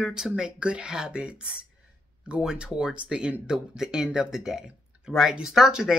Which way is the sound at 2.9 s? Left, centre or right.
Centre.